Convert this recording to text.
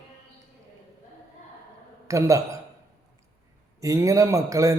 കണ്ട, ഇങ്ങനെ മക്കളെ.